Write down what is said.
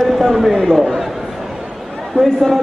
Carmelo. Questa è la